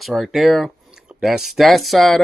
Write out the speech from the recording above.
Right there. That's that side.